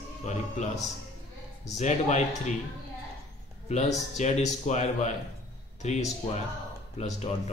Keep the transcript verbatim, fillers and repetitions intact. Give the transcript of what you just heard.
sorry plus z by three plus z square by three square plus dot.